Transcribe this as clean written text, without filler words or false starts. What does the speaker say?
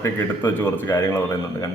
ഒക്കെ എടുത്തു വെച്ച് കുറച്ച് കാര്യങ്ങൾ പറയുന്നുണ്ട്.